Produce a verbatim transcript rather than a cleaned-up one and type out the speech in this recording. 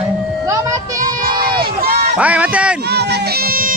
Go Martin! Baik, Martin.